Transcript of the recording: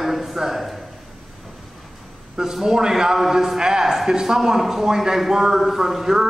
Would say. This morning I would just ask, if someone coined a word from your